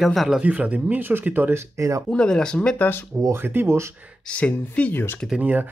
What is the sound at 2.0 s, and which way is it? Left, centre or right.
Speech, centre.